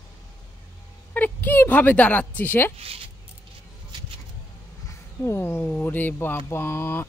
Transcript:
আরে কিভাবে দাঁড়াচ্ছিস? ওরে বাবা।